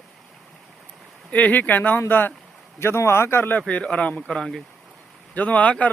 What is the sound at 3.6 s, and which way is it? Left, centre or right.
Speech, centre.